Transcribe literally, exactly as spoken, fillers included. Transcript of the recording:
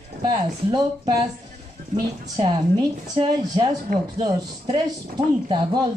Pas, lock, pas, mitja, mitja, jazz box, dos, tres, punta, volta.